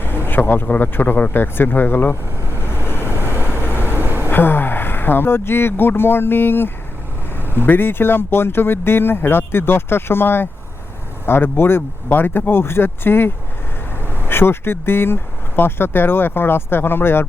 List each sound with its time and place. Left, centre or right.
0.3 s speech: left
1.3 s vehicle: left
3.1 s vehicle: right
3.6 s vehicle: left
3.9 s a sound: right
4.3 s speech: left